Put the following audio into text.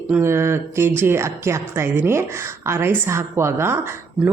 KG ಅಕ್ಕಿ ಹಾಕ್ತಾಯಿದ್ದೀನಿ. ಆ ರೈಸ್ ಹಾಕುವಾಗ.